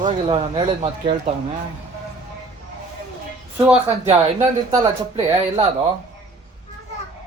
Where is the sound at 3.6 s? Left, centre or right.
Centre.